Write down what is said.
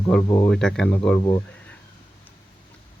করব, ওইটা কেন করব।